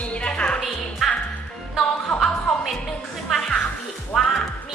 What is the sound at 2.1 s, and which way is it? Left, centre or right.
Music, centre.